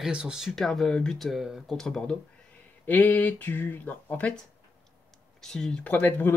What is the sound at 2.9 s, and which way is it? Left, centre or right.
Speech, left.